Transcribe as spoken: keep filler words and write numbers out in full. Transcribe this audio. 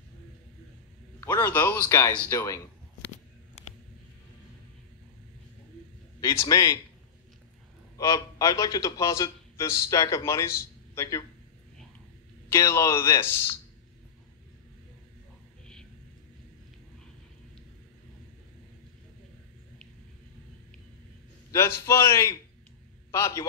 What are those guys doing? Beats me. Uh, I'd like to deposit this stack of monies. Thank you. Get a load of this. That's funny. Bob, you